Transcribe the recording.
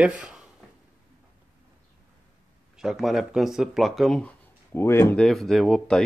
Și acum ne apucăm să placăm cu MDF de 8 aici.